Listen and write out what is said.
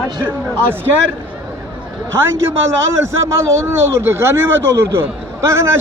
Asker hangi malı alırsa mal onun olurdu, ganimet olurdu. Bakın.